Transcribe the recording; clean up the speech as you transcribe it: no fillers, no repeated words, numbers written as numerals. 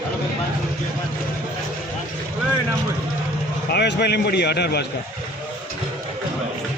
Bhaveshbhai Limbdiya, 18 બાસકા.